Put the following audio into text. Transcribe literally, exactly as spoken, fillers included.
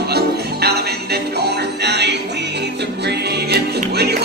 Out of in that corner now you weave the ring. Well, you.